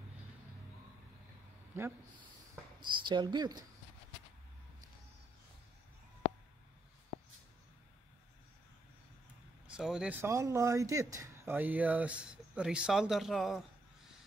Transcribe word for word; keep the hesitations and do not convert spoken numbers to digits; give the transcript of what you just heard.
Yep, still good. So this all I did. I uh, resolder uh,